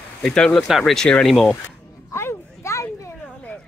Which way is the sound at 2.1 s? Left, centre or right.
Left.